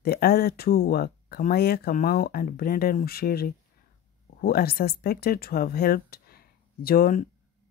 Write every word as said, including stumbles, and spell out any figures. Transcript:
The other two were Kamaya Kamau and Brendan Muchiri, who are suspected to have helped John.